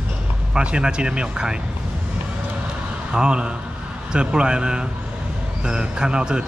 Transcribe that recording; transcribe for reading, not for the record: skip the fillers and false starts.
发现他今天没有开，然后呢，这不然呢，看到这个。